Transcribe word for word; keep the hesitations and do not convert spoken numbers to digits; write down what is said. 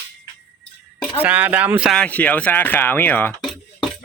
ชาดำชาเขียวชาขาวงี้เหรอ?